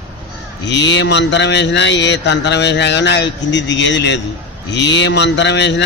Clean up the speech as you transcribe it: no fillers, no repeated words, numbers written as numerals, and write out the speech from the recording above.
ఏ మంత్రం వేసినా ఏ తంత్రం వేసినా కానీ అవి కింది దిగేది లేదు. ఏ మంత్రం వేసినా.